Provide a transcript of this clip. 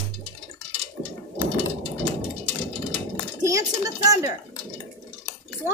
Dance in the thunder. As long